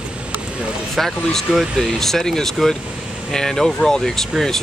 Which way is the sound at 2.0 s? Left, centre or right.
Centre.